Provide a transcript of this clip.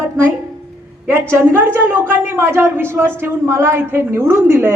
नाही. या चंदगडच्या लोकांनी माझ्यावर विश्वास ठेवून मला इथे निवडून दिलंय.